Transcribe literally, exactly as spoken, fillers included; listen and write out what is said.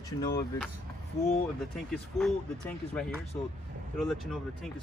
You know if it's full, if the tank is full. The tank is right here, so it'll let you know if the tank is